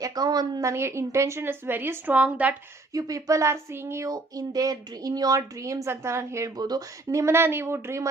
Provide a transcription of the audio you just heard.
ಯಾಕೋ ಒಂದು ನನಗೆ intention is very strong that you people are seeing you in your dreams ಅಂತ ನಾನು ಹೇಳ್ಬೋದು. ನಿಮ್ಮನ್ನ ನೀವು ಡ್ರೀಮ್.